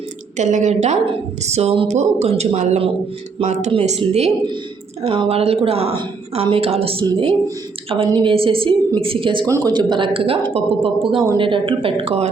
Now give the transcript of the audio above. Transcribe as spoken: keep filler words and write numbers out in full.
తెల్లగడ్డ, సోంపు, కొంచెం అల్లము మా అత్తమ్మ వేసింది. వడలు కూడా ఆమె కాలుస్తుంది. అవన్నీ వేసేసి మిక్సీకి వేసుకొని కొంచెం బరకగా పప్పు పప్పుగా ఉండేటట్లు పెట్టుకోవాలి.